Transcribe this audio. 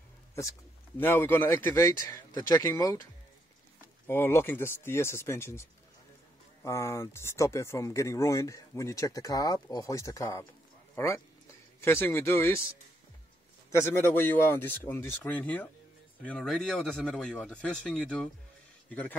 Now we're going to activate the jacking mode or locking the air suspensions to stop it from getting ruined when you check the car up or hoist the car up. Alright, first thing we do is, doesn't matter where you are on this screen here, if you're on a radio, it doesn't matter where you are. The first thing you do, you got to come.